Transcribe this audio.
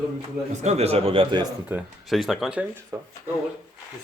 No skąd wiesz, że ja bogaty jestem ty? Siedzisz na koncie mi, czy co? No.